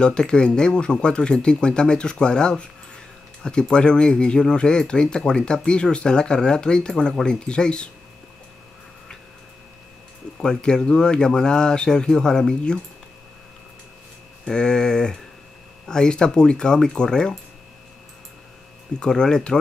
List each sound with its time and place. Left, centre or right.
0.0 s speech: centre
10.3 s speech: centre
14.4 s speech: centre
18.9 s speech: centre